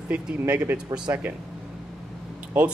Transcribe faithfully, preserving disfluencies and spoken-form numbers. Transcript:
fifty megabits per second. Old